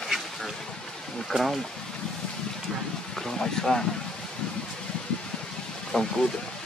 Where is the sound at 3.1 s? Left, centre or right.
Centre.